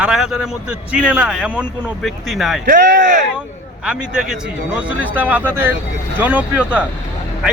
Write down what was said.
2500-এর মধ্যে চিনে না এমন কোনো ব্যক্তি নাই। এবং আমি দেখেছি নজরুল ইসলাম আজাদের জনপ্রিয়তা।